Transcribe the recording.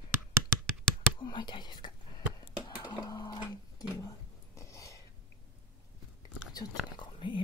ここも痛いですか？はい。では、ちょっとね、ごめん。